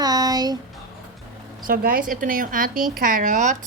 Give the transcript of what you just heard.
Bye! So guys, ito na yung ating carrots.